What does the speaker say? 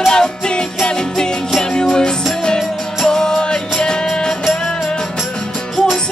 I don't think anything can be worse than for you.